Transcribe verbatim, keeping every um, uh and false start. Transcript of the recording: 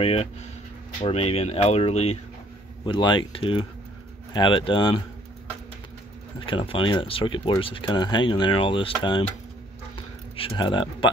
You, or maybe an elderly would like to have it done. That's kind of funny that circuit board is just kind of hanging there all this time. Should have that button.